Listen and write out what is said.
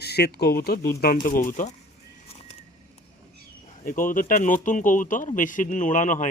শ্বেত কবুতর, দুর্দান্ত কবুতর। এই কবুতরটা নতুন কবুতর, বেশি দিন ওড়ানো হয়।